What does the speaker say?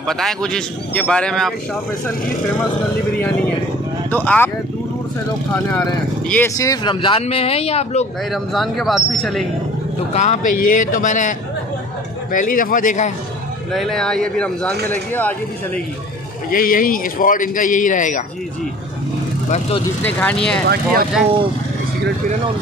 बताएं कुछ इसके बारे में आप। शाह फैसल की फेमस नल्ली बिरयानी है। तो आप ये दूर दूर से लोग खाने आ रहे हैं। ये सिर्फ रमज़ान में है या आप लोग? नहीं, रमज़ान के बाद भी चलेगी। तो कहाँ पे? ये तो मैंने पहली दफ़ा देखा है। नहीं नहीं, हाँ ये भी रमज़ान में लगी है, आगे भी चलेगी। ये यही स्पॉट इनका यही रहेगा। जी जी। बस तो जिसने खानी है बाकी आपको सिगरेट पी लेना।